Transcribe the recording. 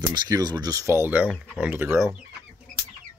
The mosquitoes would just fall down onto the ground.